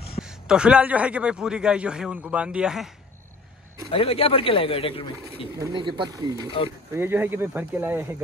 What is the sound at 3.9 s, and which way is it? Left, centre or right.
Speech, left.